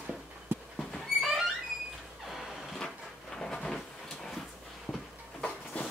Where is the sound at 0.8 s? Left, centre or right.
Centre.